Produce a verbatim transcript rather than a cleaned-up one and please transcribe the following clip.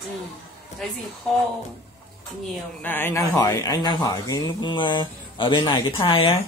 Ừ. Cái gì khô nhiều. Anh đang hỏi, anh đang hỏi cái lúc ở bên này cái thai ấy.